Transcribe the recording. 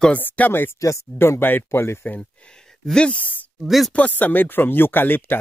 Because termites just don't bite polythene. These posts are made from eucalyptus.